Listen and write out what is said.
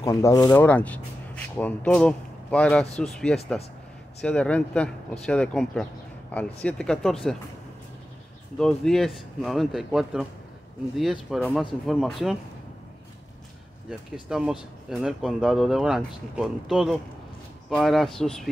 Condado de Orange, con todo para sus fiestas, sea de renta o sea de compra, al 714-210-9410 para más información. Y aquí estamos en el condado de Orange, con todo para sus fiestas.